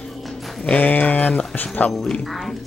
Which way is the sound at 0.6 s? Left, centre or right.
Left.